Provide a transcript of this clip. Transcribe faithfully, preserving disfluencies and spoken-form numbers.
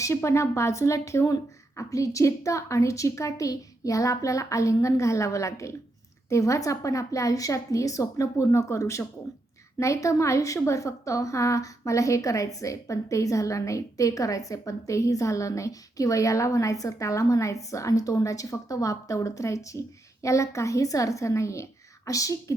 आळशीपणा बाजूला ठेवून आपली जिद्द आणि चिकाटी याला आपल्याला आलिंगन घालावं लागेल, तेव्हाच आपण आपल्या आयुष्यातली स्वप्न पूर्ण करू शकू. नाही तर मग आयुष्यभर फक्त हां मला हे करायचं आहे पण ते झालं नाही, ते करायचं आहे पण तेही झालं नाही, किंवा याला म्हणायचं त्याला म्हणायचं आणि तोंडाची फक्त वाफ तेवढत राहायची, याला काहीच अर्थ नाही आहे. अशी.